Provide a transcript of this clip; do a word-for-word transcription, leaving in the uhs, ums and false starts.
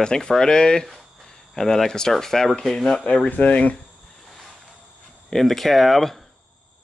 I think Friday, and then I can start fabricating up everything in the cab.